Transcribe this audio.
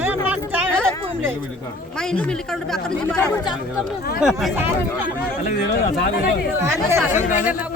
మా ఇల్లు మిల్లు కాడ అక్కడ నుంచి.